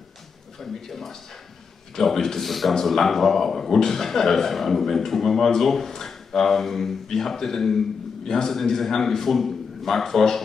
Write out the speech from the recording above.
Von MediaMaster. Ich glaube nicht, dass das ganz so lang war, aber gut, für einen Moment tun wir mal so. Wie hast du denn diese Herren gefunden? Marktforschung?